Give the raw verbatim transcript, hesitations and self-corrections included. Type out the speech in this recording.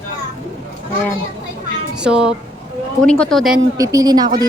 Ayan. So, kunin ko to, then pipili na ako dito.